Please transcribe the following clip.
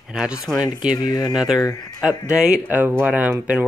And I just wanted to give you another update of what I've been